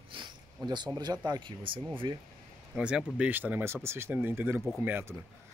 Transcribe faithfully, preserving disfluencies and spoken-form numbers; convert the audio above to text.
Onde a sombra já está aqui, você não vê. É um exemplo besta, né? Mas só para vocês entenderem um pouco o método.